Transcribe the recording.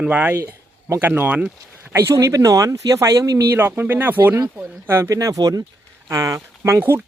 ไว้ป้องกันหนอน ไอ้ช่วงนี้เป็นหนอนเฟี้ยไฟยังไม่มีหรอกมันเป็นหน้าฝน เออเป็นหน้าฝน มังคุด